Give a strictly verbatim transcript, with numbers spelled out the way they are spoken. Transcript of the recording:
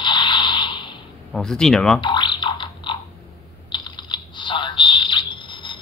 哦，是技能吗？